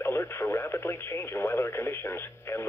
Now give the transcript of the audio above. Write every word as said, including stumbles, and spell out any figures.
Alert for rapidly changing weather conditions and